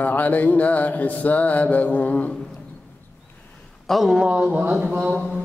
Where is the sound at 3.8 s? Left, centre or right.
Centre.